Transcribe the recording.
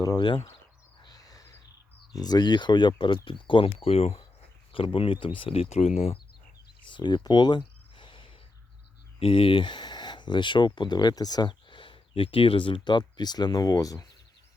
Здоров'я. Заїхав я перед підкормкою карбамідом селітрою на своє поле і зайшов подивитися, який результат після навозу.